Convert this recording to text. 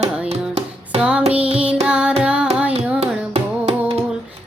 સ્વામી નારાયણ બોલ.